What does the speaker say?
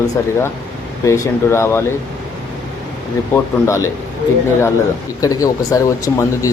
కంపల్సరిగా పేషెంట్ రావాలి, రిపోర్ట్ ఉండాలి. కిడ్నీ రాలేదు. ఇక్కడికి ఒకసారి వచ్చి మందు.